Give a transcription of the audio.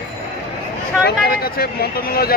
সরকারের কাছে মন্ত্রণালয়।